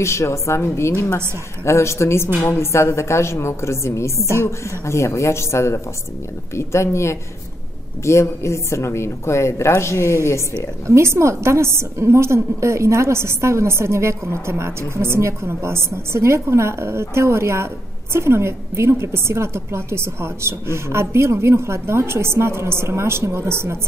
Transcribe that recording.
Više o samim vinima, što nismo mogli sada da kažemo kroz emisiju, ali evo, ja ću sada da postavim jedno pitanje. Bijelo ili crno vino, koje je draže ili je svejedno? Mi smo danas možda i naglasak stavili na srednjovjekovnu tematiku, na srednjovjekovnu Bosnu. Srednjovjekovna teorija crvenom je vinu pripisivala toplotu i suhoću, a bijelom vinu hladnoću i smatrano siromašnijim u odnosu na